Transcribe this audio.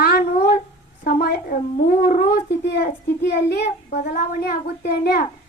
ನಾನು ಸಮಯ ಮೂರು ಸ್ಥಿತಿಯಲ್ಲಿ ಬದಲಾವಣೆ ಆಗುತ್ತೇನೆ.